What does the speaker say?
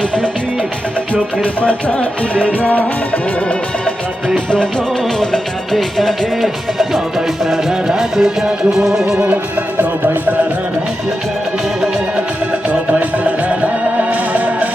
স্মৃতি চোখের পাতা খুলে রাখবো, রাতে প্রহর নাচে গানে সবাই সারা রাত জাগবো, সবাই সারা রাত জাগবো, সবাই সারা রাত।